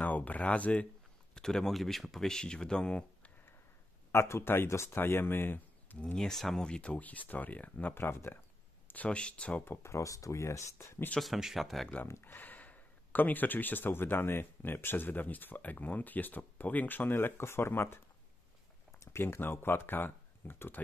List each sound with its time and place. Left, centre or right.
0.0 s speech: left
1.3 s speech: centre
2.2 s speech: centre
4.1 s speech: left
4.9 s speech: left
6.1 s speech: centre
6.7 s speech: left
7.9 s speech: left
8.8 s a sound: left
9.1 s speech: left
9.8 s speech: left
11.3 s speech: centre
12.2 s speech: left
19.1 s speech: left